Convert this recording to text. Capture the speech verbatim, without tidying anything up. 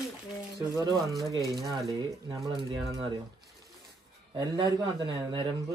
Sugar വന്നു കഴിഞ്ഞാല് നമ്മൾ എന്ത് ചെയ്യണമെന്ന് അറിയോ? എല്ലാവർക്കും അങ്ങനെ തന്നെ നരമ്പ്.